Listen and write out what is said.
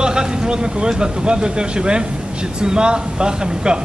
זו אחת מתמונות מקוריות והטובה ביותר שבהם שצולמה בחנוכה.